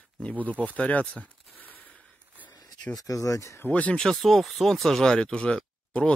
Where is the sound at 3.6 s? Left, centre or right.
Left.